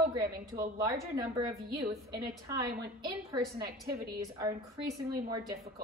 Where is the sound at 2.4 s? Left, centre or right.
Centre.